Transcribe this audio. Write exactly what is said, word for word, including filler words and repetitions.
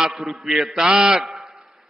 लाख रुपए तक।